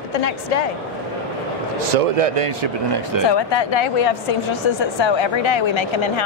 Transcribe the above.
The next day. Sew it that day and ship it the next day. Sew it that day. We have seamstresses that sew every day. We make them in-house.